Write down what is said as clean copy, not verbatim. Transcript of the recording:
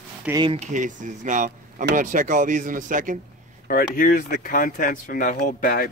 Game cases. Now, I'm going to check all these in a second. All right, here's the contents from that whole bag.